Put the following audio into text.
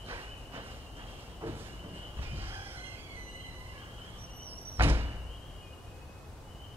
(no speech)